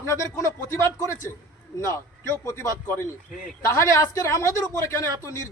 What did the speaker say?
আপনাদের কোনো প্রতিবাদ করেছে? না, কেউ প্রতিবাদ করেনি। তাহলে আজকের আমাদের উপরে কেন এত?